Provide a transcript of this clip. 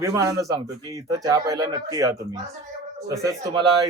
अभिमानानं सांगतो की इथं चहा प्यायला नक्की या तुम्ही. तसंच तुम्हाला.